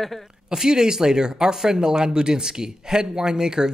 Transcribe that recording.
A few days later, our friend Milan Budinsky, head winemaker at